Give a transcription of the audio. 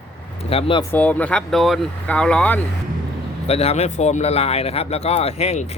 ครับเมื่อโฟมนะครับโดนกาวร้อน ก็จะทำให้โฟมละลายนะครับ แล้วก็แห้ง